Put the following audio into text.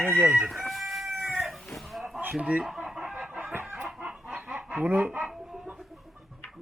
Geldi. Şimdi bunu.